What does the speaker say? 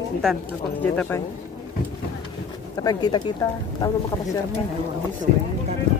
Intan, ako dito pa. Tapag kita-kita, tao na makapasya.